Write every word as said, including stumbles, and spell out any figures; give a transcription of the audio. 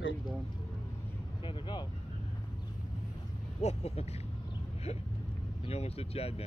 He's done. Chad, look out. Whoa. You almost hit Chad now.